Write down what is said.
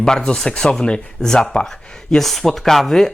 Bardzo seksowny zapach. Jest słodkawy.